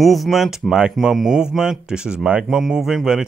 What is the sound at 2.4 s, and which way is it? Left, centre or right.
Speech, centre.